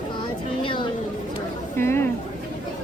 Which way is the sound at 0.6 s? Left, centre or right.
Centre.